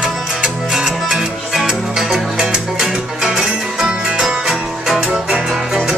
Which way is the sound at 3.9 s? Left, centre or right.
Right.